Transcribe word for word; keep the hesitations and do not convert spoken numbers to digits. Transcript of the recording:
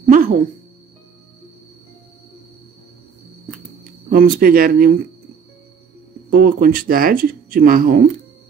Marrom. Vamos pegar ali uma boa quantidade de marrom.